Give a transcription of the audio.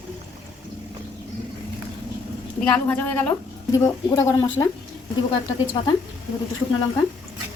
এদিকে আলু ভাজা হয়ে গেল। দিব গোটা গরম মশলা, দিব কয়েকটা তেজপাতা, দিব দুটো শুকনো লঙ্কা।